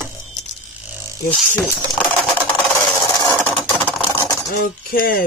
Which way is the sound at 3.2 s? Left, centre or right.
Centre.